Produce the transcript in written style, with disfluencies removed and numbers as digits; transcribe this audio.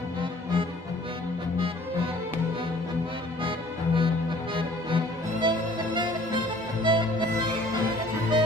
(no speech)